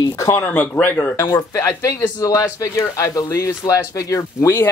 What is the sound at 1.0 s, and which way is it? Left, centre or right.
Speech, left.